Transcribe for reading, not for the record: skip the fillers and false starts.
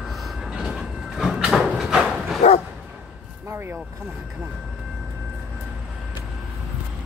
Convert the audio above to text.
Mario, come on, come on.